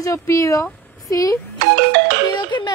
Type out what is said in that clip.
Yo pido, ¿sí? Pido que me